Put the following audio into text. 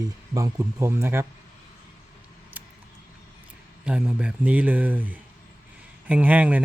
บางขุนพรหมนะครับ ได้มาแบบนี้เลย แห้งๆเลย